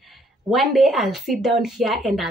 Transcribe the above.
One day I'll sit down here and I'll